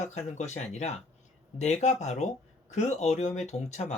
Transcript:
생각하는 것이 아니라 내가 바로 그 어려움에 동참하고.